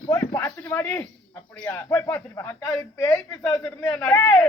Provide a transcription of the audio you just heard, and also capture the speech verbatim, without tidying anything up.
போய் பார்த்துட்டு வாடி. அப்படியா? போய் பார்த்துட்டு வா. அக்கா, இதுக்கு பேய் பிசாசு இருந்து என்ன ஏய்.